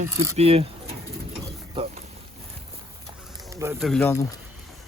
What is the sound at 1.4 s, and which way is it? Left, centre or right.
Mechanisms, right.